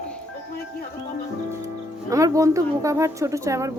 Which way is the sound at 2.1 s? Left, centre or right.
Centre.